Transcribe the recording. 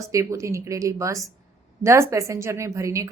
ડેપોથી નીકળેલી બસ 10 પેસેન્જરને ભરીને.